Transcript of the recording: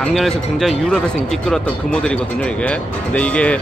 작년에서 굉장히 유럽에서 인기 끌었던 그 모델이거든요, 이게. 근데 이게